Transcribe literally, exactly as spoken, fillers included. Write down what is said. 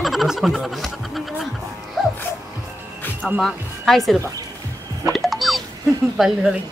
Dress பண்றாரு. ஆமா, hi சிறுப்பா. பல்லு வலி.